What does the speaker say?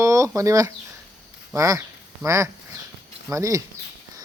มานี่มา มา มา มาดิ